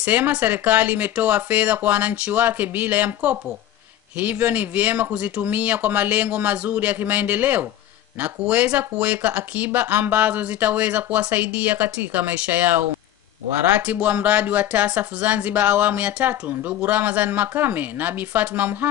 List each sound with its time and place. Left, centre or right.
0.0 s speech: right